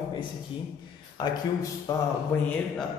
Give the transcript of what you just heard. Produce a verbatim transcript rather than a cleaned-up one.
Esse aqui. Aqui o, ah, o banheiro,